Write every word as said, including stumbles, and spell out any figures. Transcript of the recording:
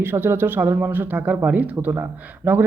সচরাচর সাধারণ মানুষের থাকার বাড়ি হতো না। নগরের।